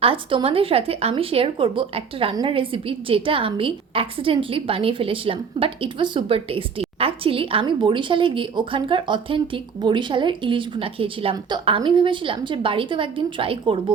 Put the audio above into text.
আজ তোমাদের সাথে আমি শেয়ার করব একটা রান্নার রেসিপি যেটা আমি অ্যাক্সিডেন্টলি বানিয়ে ফেলেছিলাম, but it was super tasty. Actually আমি বরিশালে গিয়ে ওখানকার অথেন্টিক বরিশালের ইলিশ ভুনা খেয়েছিলাম। তো আমি ভেবেছিলাম যে বাড়িতেও একদিন ট্রাই করব।